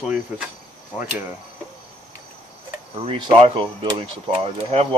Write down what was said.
If it's like a recycled building supply, they have a